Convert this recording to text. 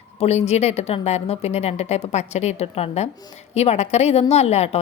പുളിയിഞ്ചിയുടെ ഇട്ടിട്ടുണ്ടായിരുന്നു. പിന്നെ 2 ടൈപ്പ് പച്ചടി ഇട്ടിട്ടുണ്ട്. ഈ വടക്കറി ഇതൊന്നും അല്ല കേട്ടോ.